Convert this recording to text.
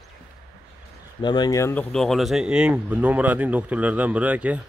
Namanganda, xudo xohlasa, eng номер один doktorlardan biri, aka.